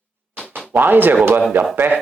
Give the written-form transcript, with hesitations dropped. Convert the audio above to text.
y제곱은 몇 배?